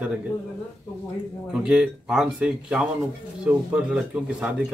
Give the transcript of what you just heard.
करेंगे, क्योंकि 551 से ऊपर लड़कियों की शादी।